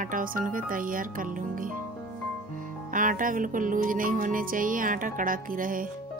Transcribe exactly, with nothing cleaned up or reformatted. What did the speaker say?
आटा उसन के तैयार कर लूँगी। आटा बिल्कुल लूज नहीं होने चाहिए, आटा कड़क ही रहे।